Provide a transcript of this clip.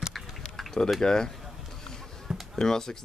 Da der guy. Immer 6.